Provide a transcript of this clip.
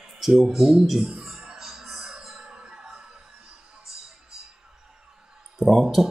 Tirou Rude. Pronto.